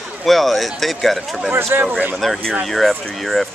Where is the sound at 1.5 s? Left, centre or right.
Right.